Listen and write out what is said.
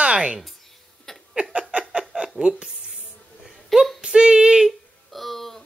Nine. Whoops. Whoopsie. Oh.